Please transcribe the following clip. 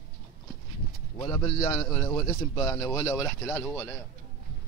ولا يعني ولا الاسم يعني ولا احتلال هو ولا.